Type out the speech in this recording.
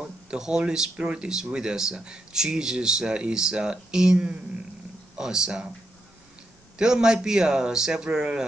The Holy Spirit is with us. Jesus is in us. There might be several.